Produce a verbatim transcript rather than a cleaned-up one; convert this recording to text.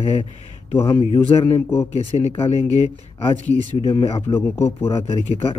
है। तो हम यूज़र नेम को कैसे निकालेंगे, आज की इस वीडियो में आप लोगों को पूरा तरीक़ेकार।